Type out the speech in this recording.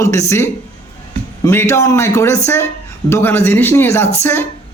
বলতেছি, মেয়েটা অন্যায় করেছে, দোকানে জিনিস নিয়ে যাচ্ছে।